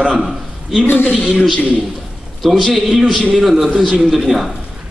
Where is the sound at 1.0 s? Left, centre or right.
Right.